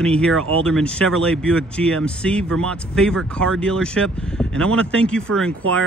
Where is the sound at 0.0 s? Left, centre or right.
Centre.